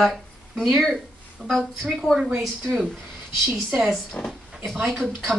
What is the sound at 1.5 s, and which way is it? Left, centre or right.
Speech, centre.